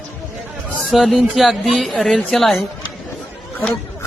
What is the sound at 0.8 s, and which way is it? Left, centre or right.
Speech, centre.